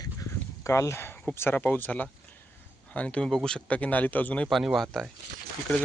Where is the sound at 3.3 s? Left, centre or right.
Centre.